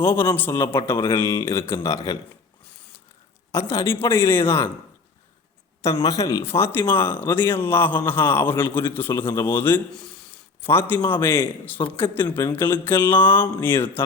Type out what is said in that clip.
சோபனம் சொல்லப்பட்டவர்கள் இருக்கின்றார்கள். அந்த அடிப்படையிலே தான் தன் மகள் ஃபாத்திமா ரதியல்லாஹு அன்ஹா அவர்கள் குறித்து சொல்கின்ற போது, ஃபாத்திமாவே, சொர்க்கத்தின் பெண்களுக்கெல்லாம் நீர்